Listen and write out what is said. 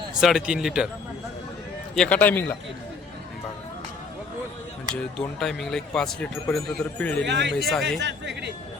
3.5 litre एका टायमिंगला बघा. म्हणजे दोन टायमिंगला एक 5 लिटरपर्यंत तर पिळलेली ही म्हैस आहे.